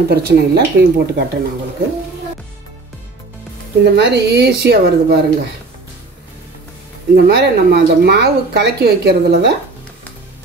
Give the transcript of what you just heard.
பிரச்சனை இல்லை. இப்பயும் போட்டு காட்டுறேன் நான் உங்களுக்கு. இந்த மாதிரி ஈஸியாக வருது பாருங்கள். இந்த மாதிரி நம்ம அந்த மாவு கலக்கி வைக்கிறதுல தான்.